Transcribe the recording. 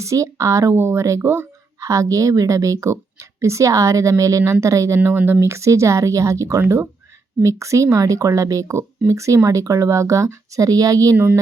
ಬಿಸಿ ಆರುವವರೆಗೂ ಹಾಗೆಯೇ ಬಿಡಬೇಕು. ಬಿಸಿ ಆರಿದ ಮೇಲೆ ನಂತರ ಇದನ್ನು ಒಂದು ಮಿಕ್ಸಿ ಜಾರಿಗೆ ಹಾಕಿಕೊಂಡು ಮಿಕ್ಸಿ ಮಾಡಿಕೊಳ್ಳಬೇಕು. ಮಿಕ್ಸಿ ಮಾಡಿಕೊಳ್ಳುವಾಗ ಸರಿಯಾಗಿ ನುಣ್ಣಗೆ.